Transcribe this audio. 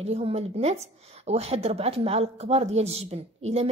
عليهم البنات واحد 4 المعالق كبار ديال الجبن. الا ما.